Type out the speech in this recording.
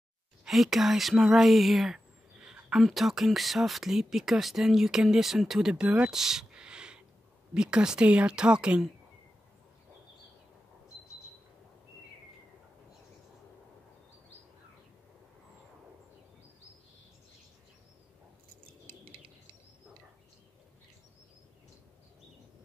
Hey guys, Marije here. I'm talking softly because then you can listen to the birds, because they are talking.